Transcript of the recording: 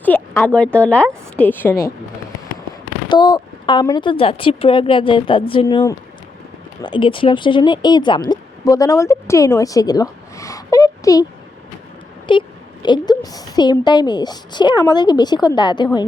আগরতলা স্টেশনে। তো আমরা তো যাচ্ছি প্রয়াগরাজে, তার জন্য গেছিলাম স্টেশনে। এই যাম বলতে না বলতে ট্রেনও এসে গেলো, মানে ঠিক ঠিক একদম সেম টাইমে এসছে, আমাদেরকে বেশিক্ষণ দাঁড়াতে হয়নি।